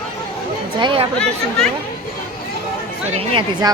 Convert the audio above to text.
જઈએ આપણે દર્શન કરવા. સોરી, અહીંયાથી જાવ.